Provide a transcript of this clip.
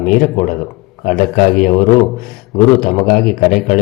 ಮೀರಕೂಡದು. ಅದಕ್ಕಾಗಿ ಅವರು ಗುರು ತಮಗಾಗಿ ಕರೆ.